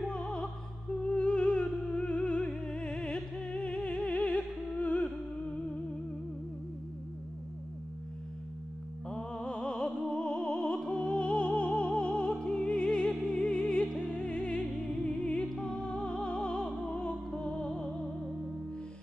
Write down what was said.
は震えてくる。あの時見ていたのか。